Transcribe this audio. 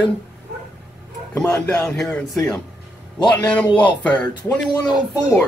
Come on down here and see them. Lawton Animal Welfare, 2104